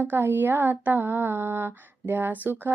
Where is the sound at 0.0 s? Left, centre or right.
Right.